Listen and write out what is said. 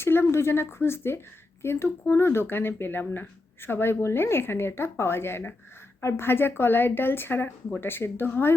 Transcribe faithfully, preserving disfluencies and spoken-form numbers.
ছিলাম দুজনা খুঁজতে, কিন্তু কোনো দোকানে পেলাম না। সবাই বললেন এখানে এটা পাওয়া যায় না। আর ভাজা কলাইয়ের ডাল ছাড়া গোটা সেদ্ধ হয়।